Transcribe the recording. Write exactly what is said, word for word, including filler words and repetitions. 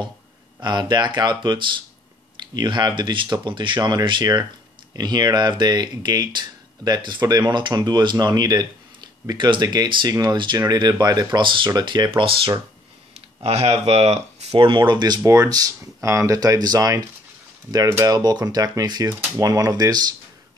Uh, D A C outputs. You have the digital potentiometers here, and here I have the gate that is for the Monotron Duo is not needed because the gate signal is generated by the processor, the T I processor. I have uh, four more of these boards uh, that I designed. They're available. Contact me if you want one of these.